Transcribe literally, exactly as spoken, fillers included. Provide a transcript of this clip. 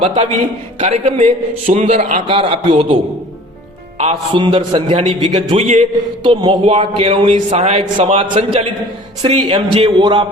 બતાવી કાર્યક્રમને સુંદર આકાર આપ્યો હતો. આ સુંદર સંધ્યાની વિગત જોઈએ તો મહુવા કેળવણી સહાયક સમાજ સંચાલિત શ્રી એમ જે વોરા.